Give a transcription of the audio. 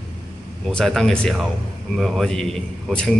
冇晒燈嘅時候，咁樣可以好清。